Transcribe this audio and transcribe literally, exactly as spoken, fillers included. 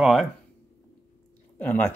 Try, and I